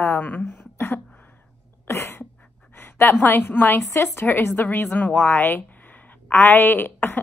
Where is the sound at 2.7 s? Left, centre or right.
Left.